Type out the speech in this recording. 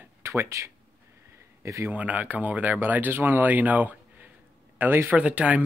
Twitch if you want to come over there. But I just want to let you know, at least for the time